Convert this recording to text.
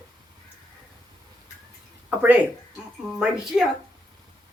അപ്പോഴേ മനുഷ്യ.